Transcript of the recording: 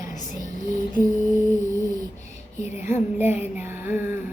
സയ്യിദി ഇർഹം ലനാ.